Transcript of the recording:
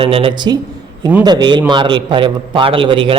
நினச்சி இந்த வேல்மாறல் பாடல் வரிகளை.